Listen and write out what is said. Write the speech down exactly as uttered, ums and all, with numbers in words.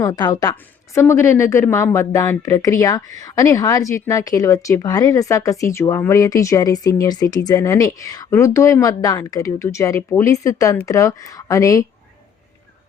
નોંધાવતા સમગ્ર નગરમાં મતદાન પ્રક્રિયા અને હાર જીતના ખેલ વચ્ચે ભારે રસાકસી જોવા મળી હતી. જ્યારે સિનિયર સિટીઝન અને વૃદ્ધોએ મતદાન કર્યું હતું, જ્યારે પોલીસ તંત્ર અને